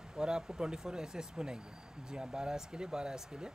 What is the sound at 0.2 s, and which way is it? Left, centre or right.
Speech, centre.